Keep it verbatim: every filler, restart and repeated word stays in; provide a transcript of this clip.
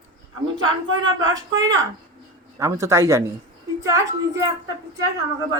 আমি চান করি না, ব্রাশ করি না। আমি তো তাই জানি। পিচাস, নিজে একটা পিচাস আমাকে।